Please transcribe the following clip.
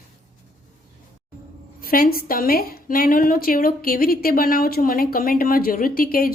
Friends, તમે નાયલોનનો ચેવડો કેવી રીતે બનાવો છો, મને કમેન્ટમાં જરૂરથી કહેજો.